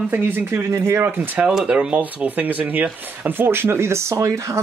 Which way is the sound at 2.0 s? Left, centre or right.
Right.